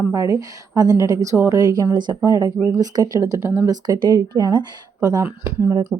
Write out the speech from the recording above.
അമ്പാടി അതിന്റെ ഇടയ്ക്ക് ചോറ് കഴിക്കാൻ വിളിച്ചപ്പോൾ ഇടയ്ക്ക് പോയി ബിസ്ക്കറ്റ് എടുത്തിട്ട് വന്ന് ബിസ്ക്കറ്റ് കഴിക്കുകയാണ്. അപ്പോൾ അതാ നമ്മുടെ.